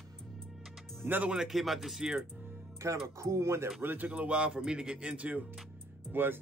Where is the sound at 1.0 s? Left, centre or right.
Right.